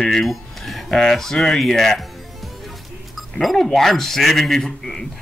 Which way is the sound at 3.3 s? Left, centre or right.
Centre.